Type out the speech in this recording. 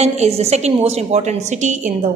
Is the second most important city in the